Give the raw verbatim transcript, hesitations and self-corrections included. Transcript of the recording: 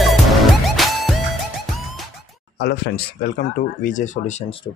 Hello friends, welcome to V J Solutions two.